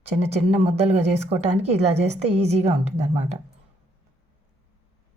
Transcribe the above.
చిన్న చిన్న ముద్దలుగా చేసుకోవటానికి ఇలా చేస్తే ఈజీగా ఉంటుంది అన్నమాట.